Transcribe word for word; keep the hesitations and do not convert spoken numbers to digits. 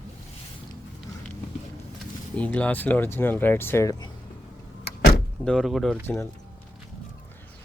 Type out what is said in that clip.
ఈ గ్లాసులో original, right side door కూడా ఒరిజినల్.